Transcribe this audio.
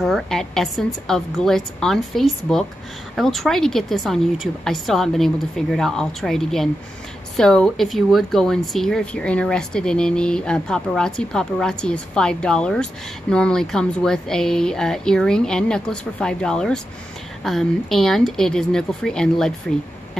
Her at Essence of Glitz on Facebook. I will try to get this on YouTube. I still haven't been able to figure it out. I'll try it again. So if you would go and see her if you're interested in any paparazzi. Paparazzi is $5. Normally comes with a earring and necklace for $5. And it is nickel free and lead free.